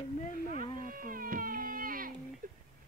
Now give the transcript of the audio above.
Mimi hapo.